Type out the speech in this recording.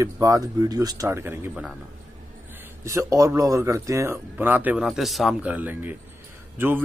बाद video start करेंगे बनाना। जैसे और ब्लॉगर करते हैं, बनाते बनाते शाम कर लेंगे। जो।